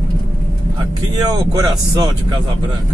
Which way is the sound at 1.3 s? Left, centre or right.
Centre.